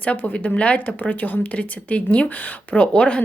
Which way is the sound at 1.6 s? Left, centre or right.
Left.